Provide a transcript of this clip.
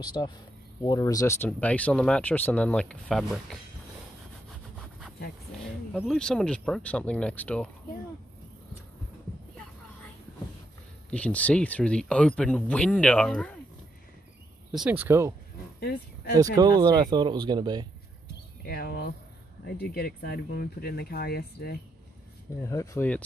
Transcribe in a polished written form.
Stuff. Water resistant base on the mattress and then like fabric. Sexy. I believe someone just broke something next door. Yeah. You can see through the open window. This thing's cool. It's cooler than I thought it was going to be. Yeah, well, I did get excited when we put it in the car yesterday. Yeah, hopefully it's